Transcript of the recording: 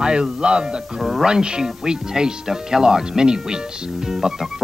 I love the crunchy wheat taste of Kellogg's Mini Wheats, but the